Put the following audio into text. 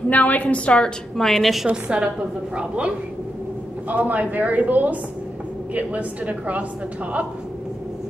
Now I can start my initial setup of the problem. All my variables get listed across the top.